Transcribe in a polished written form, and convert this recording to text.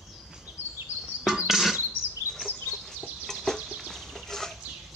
(no speech)